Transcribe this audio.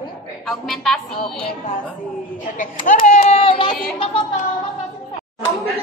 Augmentasi. Augmentasi. Oke. Hore, kita foto. Kamu.